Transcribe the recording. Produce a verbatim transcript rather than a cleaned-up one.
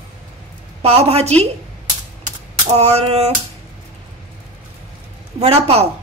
पाव भाजी और वड़ा पाव।